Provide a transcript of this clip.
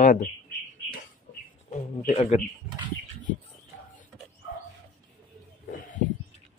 Hindi agad.